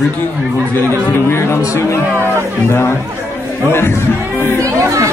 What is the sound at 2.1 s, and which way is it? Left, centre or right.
Speech, right.